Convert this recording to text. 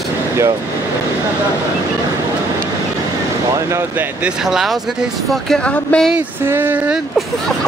Yo. All I know is that this halal is gonna taste fucking amazing.